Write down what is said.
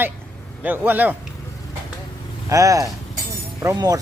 เร็วอ้วนเร็ว เออ โปรโมท